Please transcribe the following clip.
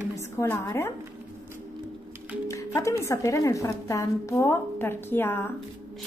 Mescolare. Fatemi sapere nel frattempo, per chi ha